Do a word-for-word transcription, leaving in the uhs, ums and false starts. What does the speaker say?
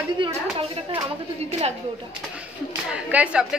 দিদি, ওটা তো কালকে টাকা আমাকে তো দিতে লাগবে ওটা। গাইস, সব।